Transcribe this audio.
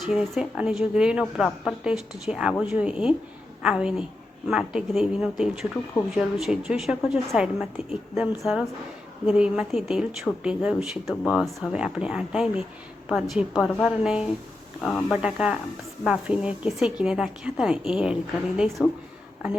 રહેશે અને જો ગ્રેવીનો પ્રોપર ટેસ્ટ જે આવવો જોઈએ એ આવે નહીં, માટે ગ્રેવીનું તેલ છૂટવું ખૂબ જરૂરી છે. જોઈ શકો છો, સાઈડમાંથી એકદમ સરસ ગ્રેવીમાંથી તેલ છૂટી ગયું છે. તો બસ, હવે આપણે આ ટાઈમે પર જે પરવરને બટાકા બાફીને કે શેકીને રાખ્યા હતા ને, એ એડ કરી દઈશું અને.